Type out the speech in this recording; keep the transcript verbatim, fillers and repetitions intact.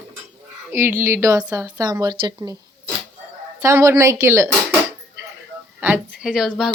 इडली, डोसा, सांबर, चटणी. सांबर नाही केलं आज, ह्याच्यावर भाग.